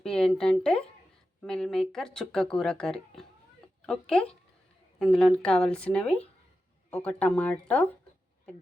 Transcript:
ఏంటంటే meal maker చుక్కకూర curry. Okay, ఇందులోకి కావాల్సినవి ఒక టమాటో.